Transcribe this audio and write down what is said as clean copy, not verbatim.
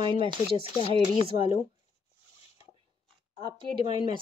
Messages क्या है Aries वालों, आपके डिवाइन।